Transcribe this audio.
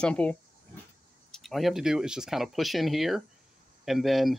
Simple. All you have to do is just kind of push in here and then